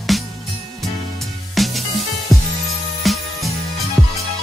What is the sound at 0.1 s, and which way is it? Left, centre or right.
Music, centre.